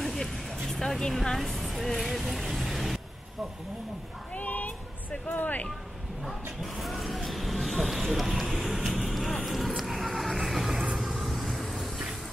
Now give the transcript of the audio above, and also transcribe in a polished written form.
急ぎます。すごい。